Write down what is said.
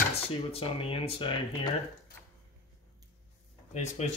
Let's see what's on the inside here. Basically, it's